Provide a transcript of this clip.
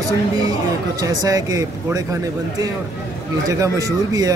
मौसम भी कुछ ऐसा है कि पकौड़े खाने बनते हैं और ये जगह मशहूर भी है।